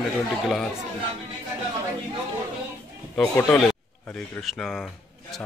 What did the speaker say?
Glass ఫోటోలు. హరే కృష్ణ.